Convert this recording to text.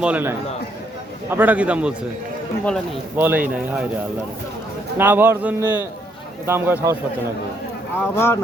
বলে নাই। আপনারা কি দাম বলছে? বলে নেই। বলেই নাই। হায় রে আল্লাহ রে। না হওয়ার জন্যে দাম করে সাহস পাচ্ছে না কেউ। আবার।